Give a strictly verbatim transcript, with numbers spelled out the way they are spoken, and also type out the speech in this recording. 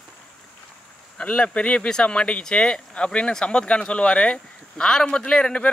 நல்ல பெரிய பீஸாக மாட்டிக்கிச்சு அப்படின்னு சம்பத்கான் சொல்லுவார். ஆரம்பத்திலே ரெண்டு பேரும்.